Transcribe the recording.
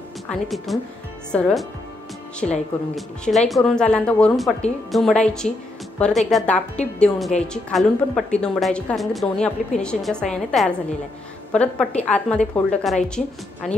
आणि तिथून सरळ शिलाई करून घेतली. शिलाई करून झाल्यानंतर वरून पट्टी दुमडायची, परत एकदा दाबटीप देऊन घ्यायची, खालून पण पट्टी दुमडायची, कारण की दोन्ही आपली फिनिशिंगच्या साहाय्याने तयार झालेली आहे. परत पट्टी आतमध्ये फोल्ड करायची आणि.